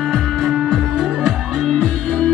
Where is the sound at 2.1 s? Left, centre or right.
Left.